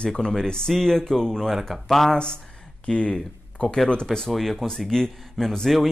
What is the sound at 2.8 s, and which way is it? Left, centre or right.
Speech, centre.